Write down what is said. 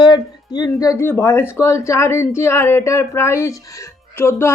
3 KG, voice coil 4 ইঞ্চি, আর এটার price 14।